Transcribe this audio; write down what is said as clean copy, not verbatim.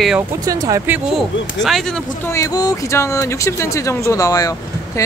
꽃은 잘 피고 사이즈는 보통이고 기장은 60cm 정도 나와요.